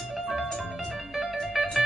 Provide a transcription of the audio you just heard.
(no speech)